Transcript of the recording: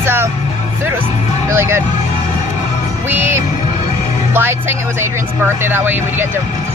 So, food was really good. We lied saying it was Adrian's birthday, that way we'd get to